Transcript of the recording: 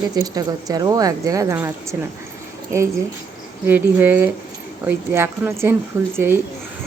চেষ্টা করছে, আর ও এক জায়গায় দাঁড়াচ্ছে না। এই যে রেডি হয়ে ওই যে এখনও চেন খুলছে। এই।